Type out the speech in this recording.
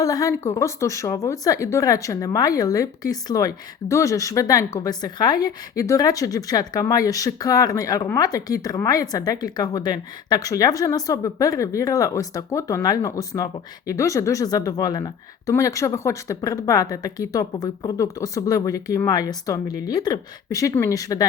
Легенько розтушовується і, до речі, не має липкий слой. Дуже швиденько висихає і, до речі, дівчатка, має шикарний аромат, який тримається декілька годин. Так що я вже на собі перевірила ось таку тональну основу і дуже-дуже задоволена. Тому, якщо ви хочете придбати такий топовий продукт, особливо який має 100 мл, пишіть мені швиденько.